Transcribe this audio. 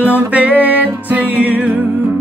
Love it to you.